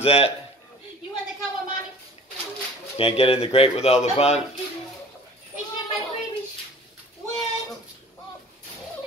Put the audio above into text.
That? You want to come with mommy? Can't get in the crate with all the fun. It's my babies. What?